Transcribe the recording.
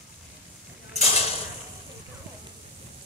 (no speech)